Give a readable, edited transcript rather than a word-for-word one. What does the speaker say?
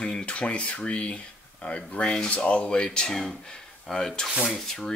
23 grains all the way to 23.